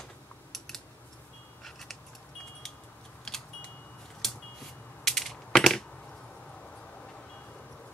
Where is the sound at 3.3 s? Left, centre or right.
Centre.